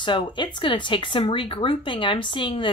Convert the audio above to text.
So it's going to take some regrouping. I'm seeing